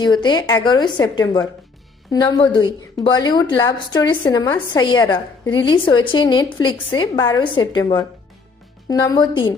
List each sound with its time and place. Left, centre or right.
0.0 s a woman's voice: centre